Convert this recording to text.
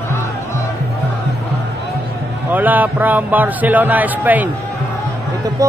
Hola from Barcelona, Spain. Ito po.